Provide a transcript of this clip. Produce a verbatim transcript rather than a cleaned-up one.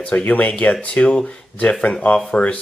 So you may get two different offers.